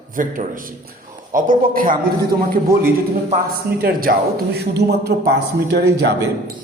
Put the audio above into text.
Vector রাশি। অপরপক্ষে আমি যদি তোমাকে বলি যে তুমি 5 মিটার যাও, তুমি শুধুমাত্র 5 মিটারেই যাবে।